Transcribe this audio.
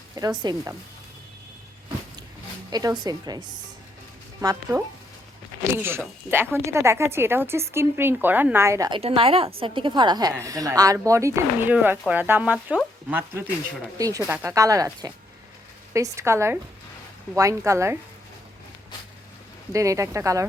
এটাও সেম দাম, এটাও সেম প্রাইস, মাত্র 300। এখন যেটা দেখাচ্ছি এটা হচ্ছে স্কিন প্রিন্ট করা নায়রা, এটা নায়রা সাইড থেকে ফাড়া, হ্যাঁ, আর বডিতে মিরর ওয়ার্ক করা, দাম মাত্র মাত্র 300 টাকা। 300 টাকা। কালার আছে paste colour, wine colour, then এটা একটা কালার।